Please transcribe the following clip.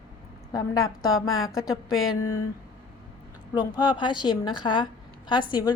ลำดับต่อมาก็จะเป็น หลวงพ่อพระชิมนะคะ พระศิว